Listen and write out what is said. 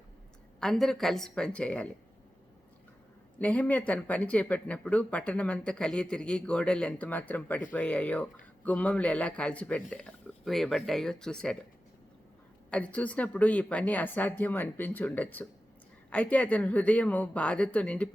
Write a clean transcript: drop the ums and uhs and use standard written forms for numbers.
అందరూ కలిసి పనిచేయాలి. నెహెమ్యా తన పని చేపట్టినప్పుడు పట్టణమంతా కలియ తిరిగి గోడలు ఎంతమాత్రం పడిపోయాయో, గుమ్మములు ఎలా వేయబడ్డాయో చూశాడు. అది చూసినప్పుడు ఈ పని అసాధ్యం అనిపించి ఉండొచ్చు. అయితే అతని హృదయము బాధతో నిండి.